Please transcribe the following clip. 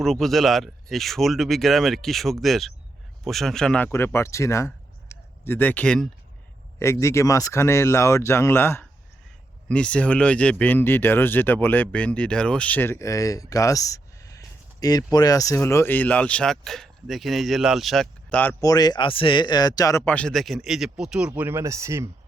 উপজেলার এই শোলডুবি গ্রামের কৃষকদের প্রশংসা না করে পারছি না। যে দেখেন, একদিকে মাঝখানে লাউয়ের জাংলা, নিচে হলো এই যে ভেন্ডি ঢেঁড়স, যেটা বলে ভেন্ডি ঢেঁড়সের গাছ। এরপরে আছে হলো এই লাল শাক, দেখেন এই যে লাল শাক। তারপরে আছে চারপাশে দেখেন এই যে প্রচুর পরিমাণে সিম।